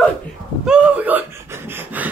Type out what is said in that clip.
Oh my god.